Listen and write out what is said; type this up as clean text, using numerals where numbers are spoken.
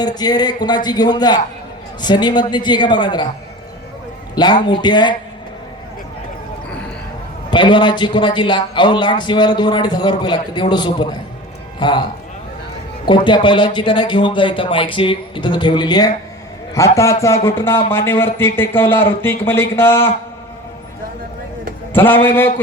चेहरे कुणाची घेऊन जा. सनी मदनीची आहे का बघा जरा. लांग मोठी आहे पैलवानाची. कुणाची लांग? अहो, लांग शिवायला 2-2.5 हजार रुपये लागतात, एवढं सोपं नाही. हा, कोणत्या पैलवानची त्यांना घेऊन जा. इथं माईकशी इथं ठेवलेली आहे. हाताचा घुटना मानेवरती टेकवला ऋतिक मलिकना. चला वैभव.